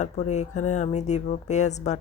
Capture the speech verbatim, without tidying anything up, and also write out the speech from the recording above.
তারপরে এখানে আমি দিব পেঁয়াজ বাটা।